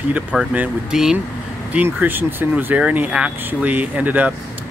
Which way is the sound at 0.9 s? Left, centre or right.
Centre.